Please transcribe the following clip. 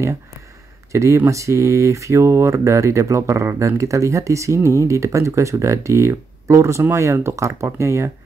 Ya. Jadi masih pure dari developer, dan kita lihat di sini di depan juga sudah di plur semua ya untuk carportnya ya.